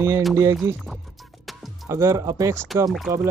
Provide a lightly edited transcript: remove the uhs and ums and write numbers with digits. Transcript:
है इंडिया की। अगर अपेक्स का मुकाबला।